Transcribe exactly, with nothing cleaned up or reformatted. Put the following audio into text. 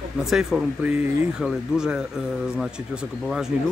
На цей форум приїхали дуже, е, значить, високоповажні люди.